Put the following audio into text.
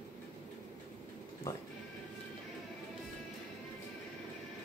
Bye.